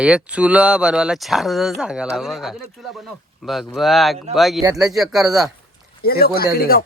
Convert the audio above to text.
एक चुला बनवायला चार जण सांगायला बघा. बघ बघ बघ, घेतला चेक कर जा. फेकून द्या.